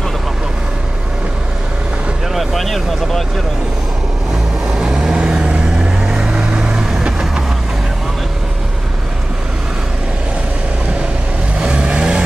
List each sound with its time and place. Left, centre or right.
2.3 s speech: centre
4.6 s vehicle: centre
7.0 s train: centre
11.6 s vehicle: right